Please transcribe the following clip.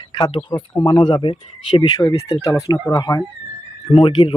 খাদ্য খরচ কমানো যাবে সে বিষয়ে বিস্তারিত আলোচনা করা হয়। মুরগির।